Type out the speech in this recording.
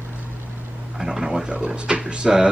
I don't know what that little sticker says.